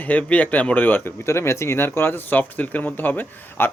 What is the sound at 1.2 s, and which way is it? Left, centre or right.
Speech, left.